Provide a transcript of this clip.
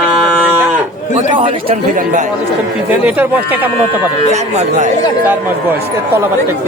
ওটা Holstein Friesian ভাই। Holstein Friesian. এটার বয়সটা কেমন হতে পারে? 4 মাস ভাই। 4 মাস বয়স। এর তলাবারটা একটু।